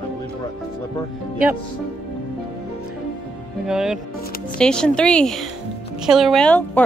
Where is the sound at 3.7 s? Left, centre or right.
Centre.